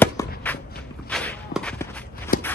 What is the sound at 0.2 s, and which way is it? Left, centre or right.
Walk, centre.